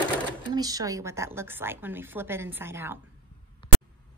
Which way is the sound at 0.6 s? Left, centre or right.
Centre.